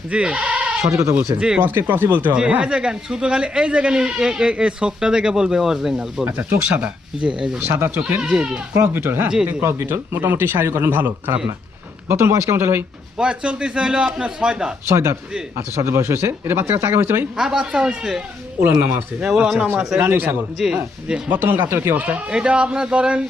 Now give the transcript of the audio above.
জি। সঠিক কথা বলছেন। জি। ক্রসকে ক্রসই বলতে হবে। হ্যাঁ। এই দেখেন, শুধু খালি এই দেখেন, এই চোখটা দেখে বলবে অরিজিনাল বলবে। আচ্ছা, চোখ সাদা। জি, এই যে। সাদা চোখের। জি। ক্রস বিটল, হ্যাঁ। জি। ক্রস বিটল, মোটামুটি শারীরিক গঠন ভালো, খারাপ না। বর্তমান বয়স কেমন চলে ভাই? বয়স চলতেছে হলো আপনার 6 দাঁত। 6 দাঁত। জি। আচ্ছা, 6 দাঁত বয়স হয়েছে। এটা বাচ্চা কাচ্চা আগে হয়েছে ভাই? হ্যাঁ, বাচ্চা হয়েছে। ওলার নাম আছে। হ্যাঁ, ওলার নাম আছে। রানিং ছাগল। জি। হ্যাঁ। জি। বর্তমান গাবটার কি অবস্থা? এটা আপনার ধরেন।